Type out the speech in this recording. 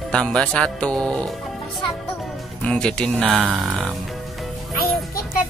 Tambah 1. Tambah 1. Jadi 6. Ayo kita.